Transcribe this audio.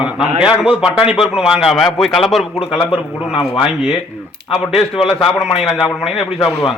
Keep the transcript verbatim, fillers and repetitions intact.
நம்ம கேட்கும்போது பட்டாணி பருப்புன்னு வாங்காம போய் கடலப்பருப்பு கொடு, கடலப்பருப்பு கொடு நாம வாங்கி அப்புறம் டேஸ்ட் வரல, சாப்பிட மாட்டேங்கிறான், சாப்பிட மாட்டேங்கிறான், எப்படி சாப்பிடுவாங்க?